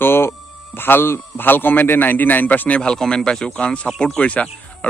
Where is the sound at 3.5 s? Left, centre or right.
Centre.